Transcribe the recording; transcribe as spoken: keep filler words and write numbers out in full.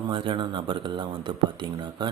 மாதிரியான நபர்கள்லாம் வந்து பார்த்தீங்கன்னாக்கா.